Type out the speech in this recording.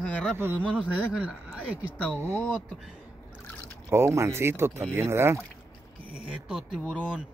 Agarrar, pero los demás no se dejan. Ay, aquí está otro. Oh, mansito también, ¿verdad? Quieto, tiburón.